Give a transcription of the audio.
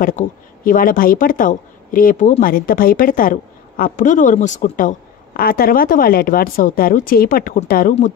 పడకు. ఇవాళ భయపడతావు, రేపు మరింత భయపెడతారు, అప్పుడు నోరు మూసుకుంటావు. ఆ తర్వాత వాళ్ళు అడ్వాన్స్ అవుతారు, చేయి పట్టుకుంటారు.